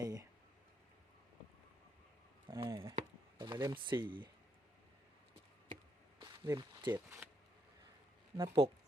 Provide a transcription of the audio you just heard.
ต่อไปเล่ม4เล่ม7หน้าปก